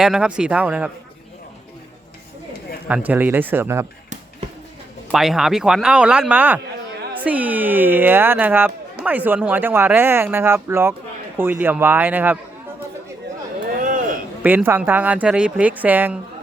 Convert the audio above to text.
มนะครับ4 เท่านะครับ อัญชลีได้เสิร์ฟนะครับ ไปหาพี่ขวัญเอ้าลั่นมา เสียนะครับ ไม่สวนหัวจังหวะแรกนะครับ ล็อกคุยเหลี่ยมไว้นะครับ เป็นฝั่งทางอัญชลีพลิกแซง